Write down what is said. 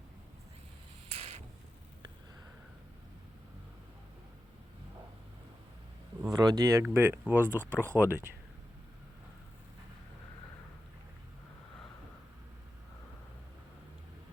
Вроді якби воздух проходить.